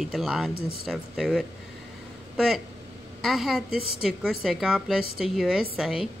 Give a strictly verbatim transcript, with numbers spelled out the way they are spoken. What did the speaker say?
The lines and stuff through it. But I had this sticker say God bless the U S A.